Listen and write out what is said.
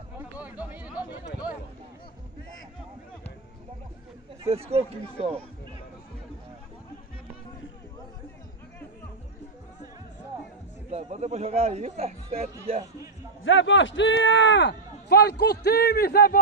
Seis coquinhos só. Bota pra jogar aí, tá certo já. Zé Bostinha! Fale com o time, Zé Bostinha!